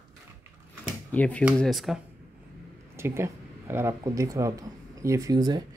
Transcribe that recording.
ये फ्यूज़ है इसका, ठीक है, अगर आपको दिख रहा हो तो ये फ्यूज़ है।